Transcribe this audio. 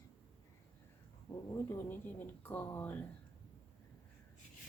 โอ้ดูนี่ที่เป็นกอเลย